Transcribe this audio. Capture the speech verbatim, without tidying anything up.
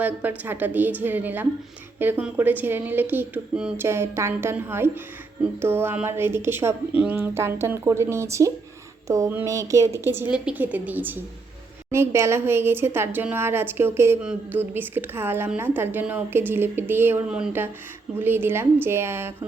একবার ঝাঁটা দিয়ে ঝেড়ে নিলাম। এরকম করে ঝেড়ে নিলে কি একটু টান টান হয়। তো আমার এদিকে সব টান টান করে নিয়েছি। তো মেয়েকে ওদিকে জিলেপি খেতে দিয়েছি। অনেক বেলা হয়ে গেছে, তার জন্য আর আজকে ওকে দুধ বিস্কুট খাওয়ালাম না, তার জন্য ওকে জিলেপি দিয়ে ওর মনটা ভুলিয়ে দিলাম যে এখন।